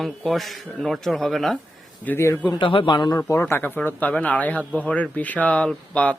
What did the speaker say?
কষ নড়চড় হবে না। যদি এরকমটা হয় বানানোর পরও টাকা ফেরত পাবেন। 2.5 হাত বহরের বিশাল।